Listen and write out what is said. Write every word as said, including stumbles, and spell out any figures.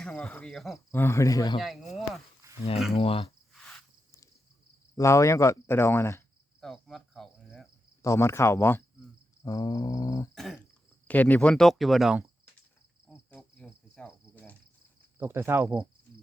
มาผู้เดียว มาผู้เดียว ใหญ่งัว ใหญ่งัว เรายังก็ตะดองอะนะ ตอกมัดเข่านี่แหล้ว ต่อมัดเข่าบ่ อืม อ๋อเขตนี้พ้นตกอยู่บ่ดอง โอ้ตกอยู่แต่เช้าผู้ก็ได้ ตกแต่เช้าพู